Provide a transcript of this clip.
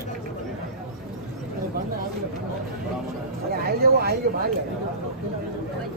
आएंगे, वो आएंगे बाहर।